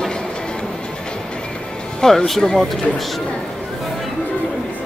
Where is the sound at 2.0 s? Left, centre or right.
Centre.